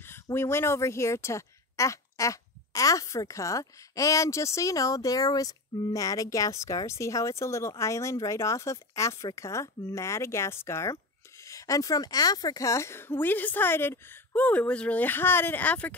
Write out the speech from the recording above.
We went over here to Africa, and just so you know, there was Madagascar. See how it's a little island right off of Africa, Madagascar. And from Africa, we decided, whew, it was really hot in Africa.